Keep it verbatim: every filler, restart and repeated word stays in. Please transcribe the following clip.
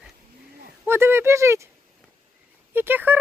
О, диви, біжить. Яке.